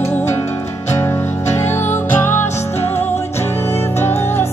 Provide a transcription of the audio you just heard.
Eu gosto de você.